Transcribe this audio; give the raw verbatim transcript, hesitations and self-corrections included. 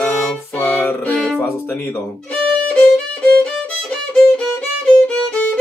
La, fa, re, fa sostenido.